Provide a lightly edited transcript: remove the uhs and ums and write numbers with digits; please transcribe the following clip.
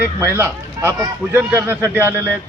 एक महिला आपण पूजन करण्यासाठी आलेले आहेत.